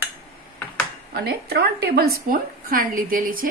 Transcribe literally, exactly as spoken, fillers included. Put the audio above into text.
અને ત્રણ table spoon ખાંડ લીધેલી છે.